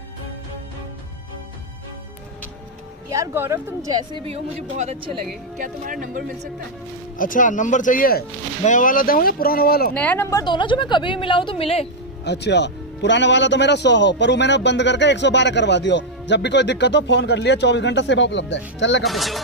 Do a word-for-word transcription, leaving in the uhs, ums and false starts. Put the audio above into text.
यार गौरव, तुम जैसे भी हो मुझे बहुत अच्छे लगे। क्या तुम्हारा नंबर मिल सकता है? अच्छा नंबर चाहिए, नया वाला दूं या पुराना वाला? नया नंबर दो ना, जो मैं कभी भी मिला हूँ तो मिले। अच्छा पुराना वाला तो मेरा सौ हो, पर वो मैंने बंद करके एक सौ बारह करवा दियो। जब भी कोई दिक्कत हो फोन कर लिया, चौबीस घंटा सेवा उपलब्ध है। चल ले कपूर।